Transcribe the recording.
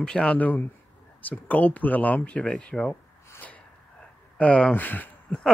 Lampje aandoen. Zo'n koperen lampje, weet je wel.